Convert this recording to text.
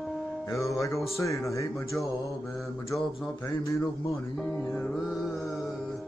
You know, like I was saying, I hate my job, and my job's not paying me enough money. And.